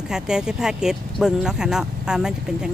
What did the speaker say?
ค่ะ แต่สิพาเก็บเบิ่งเนาะค่ะเนาะ ว่ามันจะเป็นจั่ง